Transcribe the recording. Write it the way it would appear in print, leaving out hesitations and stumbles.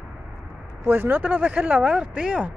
Pues no te los dejes lavar, tío.